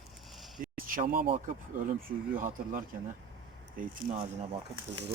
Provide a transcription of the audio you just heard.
Biz çama bakıp ölümsüzlüğü hatırlarken zeytin ağacına bakıp huzuru.